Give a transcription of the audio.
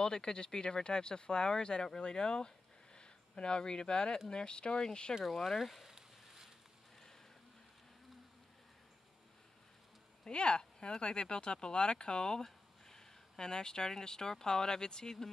It could just be different types of flowers. I don't really know. But I'll read about it. And they're storing sugar water. But yeah, they look like they built up a lot of comb. And they're starting to store pollen. I've been seeing them.